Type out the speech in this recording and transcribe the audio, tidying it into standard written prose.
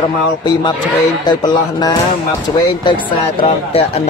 ប្រមោលពីម៉ាប់ឆ្វេងទៅប្រឡោះណាម៉ាប់ឆ្វេងទៅខ្សែត្រង់តាក់។